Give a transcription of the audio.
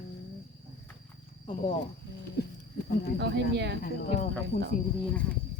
ผมบอก เอาให้เมีย ก็ขอบคุณสิ่งดีๆนะคะ